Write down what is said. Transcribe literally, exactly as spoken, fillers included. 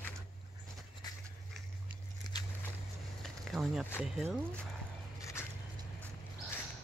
Going up the hill.